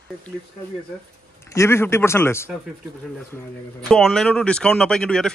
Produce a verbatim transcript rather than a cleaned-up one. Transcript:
Clips का भी है सर। ये भी fifty percent less. सब fifty percent less में आ जाएगा सर। তো অনলাইনতো ডিছকাউণ্ট নাপায়, কিন্তু ইয়াতে।